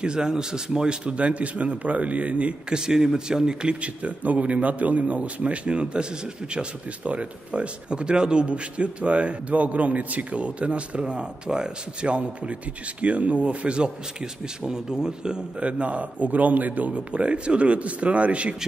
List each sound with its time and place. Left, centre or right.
0.0 s a man's voice: right
2.7 s speech: centre
4.0 s a man's voice: right; by 15.4 s centre
15.6 s a man's voice: right
16.9 s a man's voice: right